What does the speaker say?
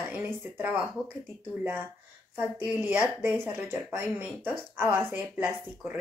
En este trabajo que titula Factibilidad de desarrollar pavimentos a base de plástico.